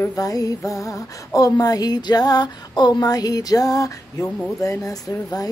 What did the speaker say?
Survivor. Oh Mahija, oh Mahija, you're more than a survivor.